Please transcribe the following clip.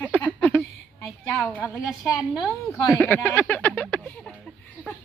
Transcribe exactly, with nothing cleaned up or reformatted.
ไอ้เจ้าก็เหลือแสนนึงคอยก็ได้.